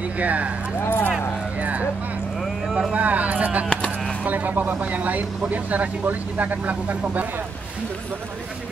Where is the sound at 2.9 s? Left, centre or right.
Right.